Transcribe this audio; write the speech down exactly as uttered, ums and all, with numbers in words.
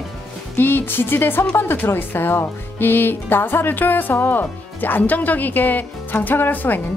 이 지지대 선반도 들어있어요. 이 나사를 조여서 이제 안정적이게 장착을 할 수가 있는데.